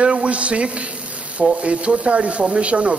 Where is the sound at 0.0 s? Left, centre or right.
Right.